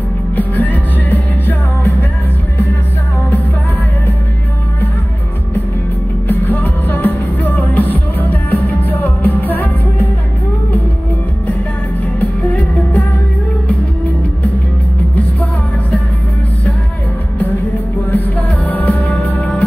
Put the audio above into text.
Clenching your jaw, that's when I saw the fire in your eyes. Clothes on the floor, you stormed out the door. That's when I knew that I can't live without you. It was sparks at first sight, but it was love.